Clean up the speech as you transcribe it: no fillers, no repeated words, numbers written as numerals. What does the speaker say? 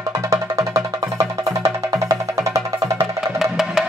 (no speech)